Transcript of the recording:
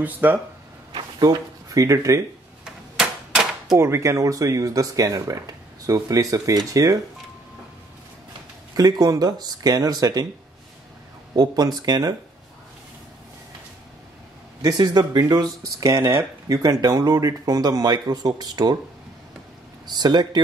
Use the top feeder tray, or we can also use the scanner vat. So place a page here, click on the scanner setting, open scanner. This is the Windows Scan app. You can download it from the Microsoft Store. Select